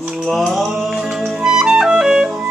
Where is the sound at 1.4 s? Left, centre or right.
Centre.